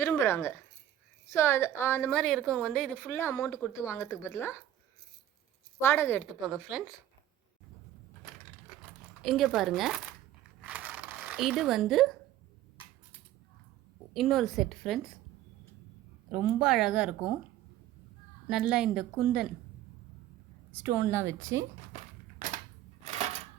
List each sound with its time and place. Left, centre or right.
0.0 s a woman's voice: centre
5.8 s speech: centre
9.2 s speech: centre
10.6 s a sound: centre
14.1 s speech: centre
16.3 s speech: centre
18.4 s speech: centre
20.7 s speech: centre
21.9 s crushing: right